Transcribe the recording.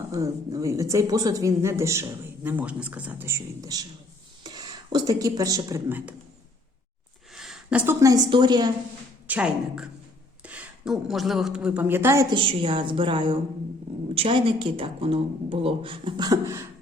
Цей посуд, він не дешевий, не можна сказати, що він дешевий. Ось такий перший предмет. Наступна історія — чайник. Ну, можливо, ви пам'ятаєте, що я збираю чайники, так воно було.